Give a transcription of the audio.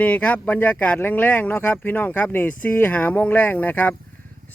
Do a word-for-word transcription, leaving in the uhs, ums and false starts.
นี่ครับบรรยากาศแรงๆเนาะครับพี่น้องครับนี่สี่หาโมงแรงนะครับ